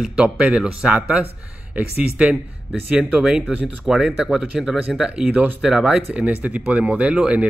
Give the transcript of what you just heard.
El tope de los SATAs. Existen de 120, 240, 480, 900 y 2 terabytes en este tipo de modelo, en